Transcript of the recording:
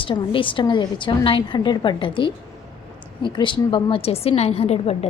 ఇష్టం అండి, ఇష్టంగా చేయించాం. 900 పడ్డది. ఈ కృష్ణుని బొమ్మ వచ్చేసి 900 పడ్డది.